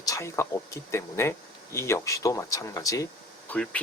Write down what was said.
차이가 없기 때문에 이 역시도 마찬가지 불필.